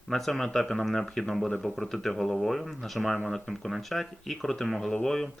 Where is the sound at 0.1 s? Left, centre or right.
Centre.